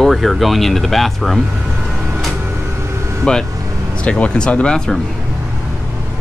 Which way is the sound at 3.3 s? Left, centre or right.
Centre.